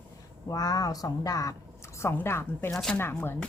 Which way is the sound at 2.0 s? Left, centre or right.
Left.